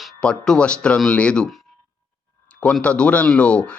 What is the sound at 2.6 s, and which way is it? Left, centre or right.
Speech, centre.